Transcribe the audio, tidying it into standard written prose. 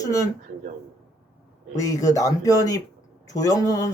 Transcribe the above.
선수는 우리 그 남편이 조영선.